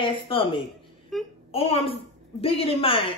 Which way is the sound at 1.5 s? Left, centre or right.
Centre.